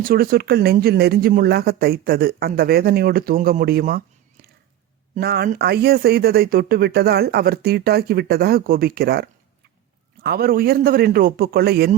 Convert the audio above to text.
சுடுசொற்கள் நெஞ்சில் நெருஞ்சி முள்ளாக தைத்தது. அந்த வேதனையோடு தூங்க முடியுமா? நான் ஐயர் செய்ததை தொட்டுவிட்டதால் அவர் தீட்டாக்கி விட்டதாக கோபிக்கிறார். அவர் உயர்ந்தவர் என்று ஒப்புக்கொள்ள என்